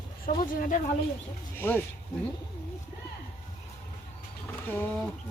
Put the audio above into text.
সবুজ এদের ভালোই আছে। ওয়েট দেখি।